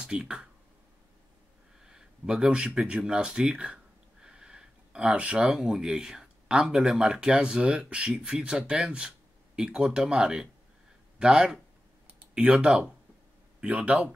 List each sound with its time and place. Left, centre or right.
0.0 s speech: centre
1.9 s speech: centre
12.1 s computer keyboard: centre
13.6 s speech: centre